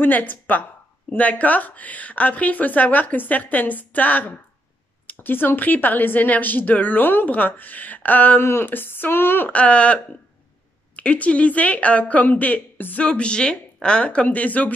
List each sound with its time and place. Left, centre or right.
0.0 s speech: left
8.4 s speech: left
9.5 s speech: left
13.0 s speech: left